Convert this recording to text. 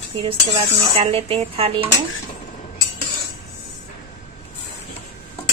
फिर उसके बाद निकाल लेते हैं थाली में।